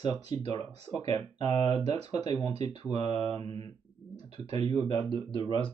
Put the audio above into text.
$30. Okay, that's what I wanted to tell you about the